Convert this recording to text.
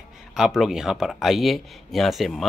आप लोग यहाँ पर आइए, यहाँ से।